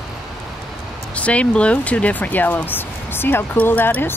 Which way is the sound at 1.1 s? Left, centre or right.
Centre.